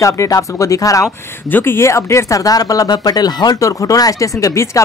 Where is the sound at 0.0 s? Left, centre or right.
Left.